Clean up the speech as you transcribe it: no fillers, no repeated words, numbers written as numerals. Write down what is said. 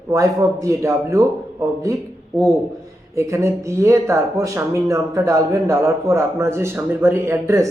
Wife of দিয়ে WO এখানে দিয়ে তারপর স্বামীর নামটা ডালবেন। ডালার পর আপনার যে স্বামীর বাড়ির অ্যাড্রেস।